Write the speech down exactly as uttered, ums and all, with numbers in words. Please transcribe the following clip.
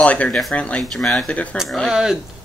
Like they're different, like dramatically different, or like Uh,